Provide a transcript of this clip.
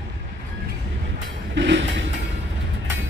(no speech)